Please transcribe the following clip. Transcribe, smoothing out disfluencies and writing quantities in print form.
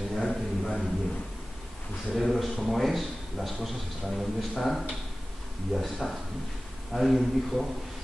Señal que ni va ni viene. El cerebro es como es, las cosas están donde están y ya está, ¿no? Alguien dijo